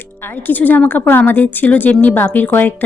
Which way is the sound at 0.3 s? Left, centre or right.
Left.